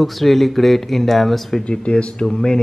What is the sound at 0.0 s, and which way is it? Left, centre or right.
Speech, centre.